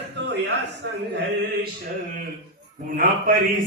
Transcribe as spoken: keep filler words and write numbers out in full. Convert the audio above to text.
तो या संघर्ष पुन्हा परी.